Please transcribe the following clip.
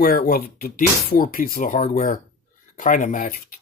Well, these four pieces of hardware kind of match.